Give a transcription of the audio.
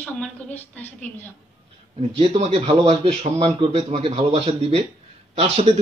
সম্মান করবে তার সাথে আমি যাবো। মানে যে তোমাকে ভালোবাসবে, সম্মান করবে, তোমাকে ভালোবাসা দিবে, তার সাথে।